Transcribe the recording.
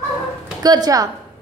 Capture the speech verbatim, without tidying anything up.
Good job.